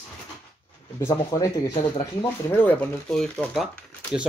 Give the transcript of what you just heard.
Empezamos con este que ya lo trajimos. Primero voy a poner todo esto acá, que son